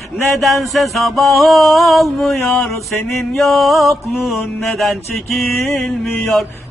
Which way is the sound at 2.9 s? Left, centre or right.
Centre.